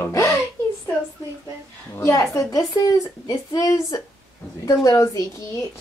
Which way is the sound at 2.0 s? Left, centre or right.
Left.